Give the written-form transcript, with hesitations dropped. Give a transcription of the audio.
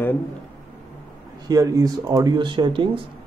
And here is audio settings.